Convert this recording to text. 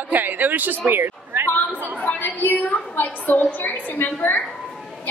Okay, it was just weird. Palms in front of you, like soldiers, remember?